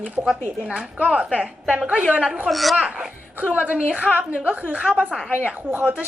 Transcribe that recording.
นี้ปกติเลยนะ ก็แต่มันก็เยอะนะทุกคนเพราะว่า คือมันจะมีคาบหนึ่งก็คือคาบภาษาไทยเนี่ยครูเขาจะ